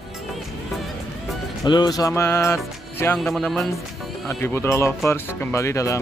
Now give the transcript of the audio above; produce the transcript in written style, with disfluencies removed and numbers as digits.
Halo, selamat siang teman-teman Adiputro Lovers, kembali dalam